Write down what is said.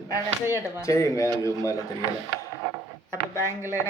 நான் செய்யட்டுமா? செய்யுங்க, எனக்கு மேலே தெரியல. அப்போ பேங்கில்.